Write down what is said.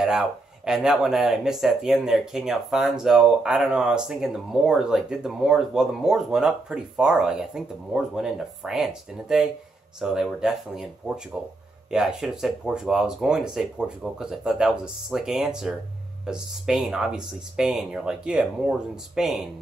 Out. And that one that I missed at the end there, King Alfonso, I don't know, I was thinking the Moors, like, did the Moors, well, the Moors went up pretty far. Like, I think the Moors went into France, didn't they? So they were definitely in Portugal. Yeah, I should have said Portugal. I was going to say Portugal because I thought that was a slick answer. Because Spain, obviously Spain, you're like, yeah, Moors in Spain.